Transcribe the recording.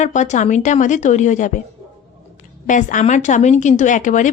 পর চাউমিনটা আমাদের তৈরি হয়ে যাবে। ব্যাস, আমার চাউমিন কিন্তু একেবারে।